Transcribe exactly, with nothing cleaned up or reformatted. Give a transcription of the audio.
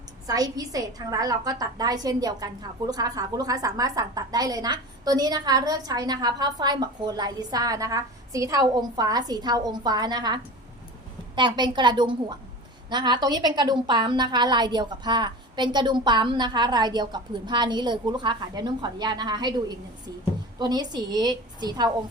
ไซส์พิเศษทางร้านเราก็ตัดได้เช่นเดียวกันค่ะคุณลูกค้าค่ะคุณลูกค้าสามารถสั่งตัดได้เลยนะ ตัวนี้นะคะเลือกใช้นะคะผ้าฝ้ายหมักโคนลายลิซ่านะคะ สีเทาอมฟ้า สีเทาอมฟ้านะคะ แต่งเป็นกระดุมห่วงนะคะ ตรงนี้เป็นกระดุมปั๊มนะคะ ลายเดียวกับผ้า เป็นกระดุมปั๊มนะคะ ลายเดียวกับผืนผ้านี้เลยคุณลูกค้าค่ะเดี๋ยวนุ่มขออนุญาตนะคะ ให้ดูอีกหนึ่งสี ตัวนี้สีสีเทาอม